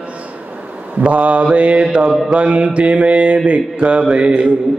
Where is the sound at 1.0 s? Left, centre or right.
Right.